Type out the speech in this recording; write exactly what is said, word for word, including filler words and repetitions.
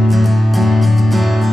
(no speech)